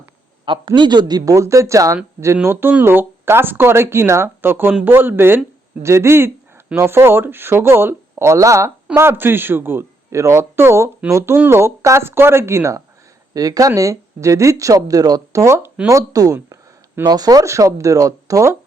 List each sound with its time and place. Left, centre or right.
0.4 s a man's voice: right
0.8 s speech: right
9.0 s speech: right
13.3 s speech: right
17.4 s speech: right